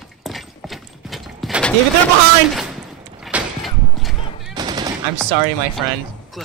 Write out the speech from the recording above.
David, they're behind! I'm sorry, my friend.